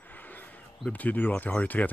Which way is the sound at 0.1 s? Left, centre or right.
Left.